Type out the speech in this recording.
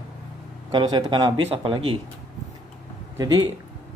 Kalau saya tekan habis apalagi. Jadi.